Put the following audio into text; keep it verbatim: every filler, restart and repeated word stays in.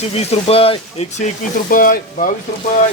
वीस रुपये, एकशे एकवीस रुपये, बावीस रुपये.